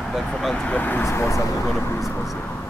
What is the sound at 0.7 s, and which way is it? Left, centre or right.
Speech, centre.